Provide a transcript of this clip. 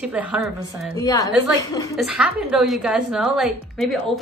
Like 100%. Yeah. It's like, it's happened though, you guys know, like maybe over.